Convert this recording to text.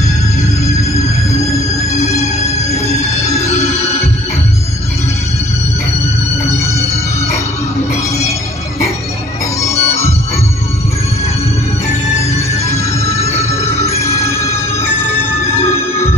(no speech)